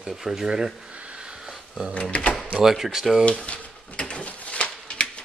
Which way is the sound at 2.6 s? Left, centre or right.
Centre.